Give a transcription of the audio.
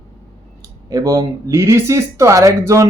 এবং লিরিসিস্ট তো আরেকজন।